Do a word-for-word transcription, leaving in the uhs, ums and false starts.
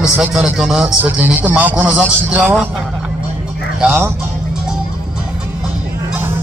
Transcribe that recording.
Светването на светлините. Малко назад ще трябва. Така.